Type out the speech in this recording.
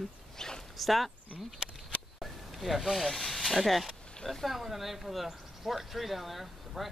Stop. Mm-hmm. Yeah, go ahead. Okay. This time we're going to aim for the fork tree down there, the branch.